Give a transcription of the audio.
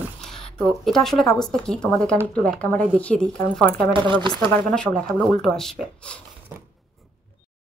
তো এটা আসলে কাগজটা কি তোমাদেরকে আমি একটু ব্যাক ক্যামেরায় দেখিয়ে দিই, কারণ ফ্রন্ট ক্যামেরা তোমরা বুঝতে পারবে না, সব লেখাগুলো উল্টো আসবে।